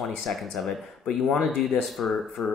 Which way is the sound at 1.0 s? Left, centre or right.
Centre.